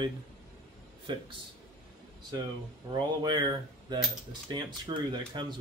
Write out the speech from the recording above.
Fix. So we're all aware that the stamp screw that comes